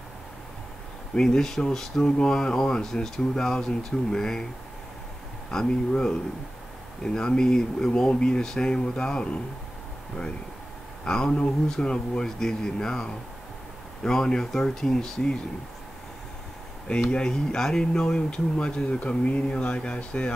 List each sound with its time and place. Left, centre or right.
1.1 s speech: centre
5.5 s speech: centre
11.1 s speech: centre
17.1 s speech: centre